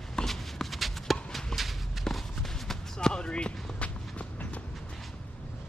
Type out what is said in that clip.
Solid read.